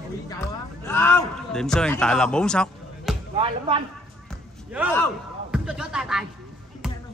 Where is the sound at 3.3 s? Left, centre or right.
Centre.